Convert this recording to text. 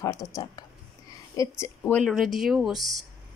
Heart attack. It will reduce.